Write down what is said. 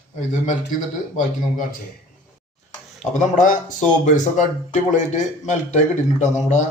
ഇത് മെൽറ്റ് ചെയ്തിട്ട് ബാക്കി നമുക്ക് കാണിച്ചു തരാം. അപ്പൊ നമ്മുടെ സോബേഴ്സ് ഒക്കെ അടിപൊളിയായിട്ട് മെൽറ്റായി കിട്ടിയിട്ടുണ്ട് കേട്ടോ. നമ്മുടെ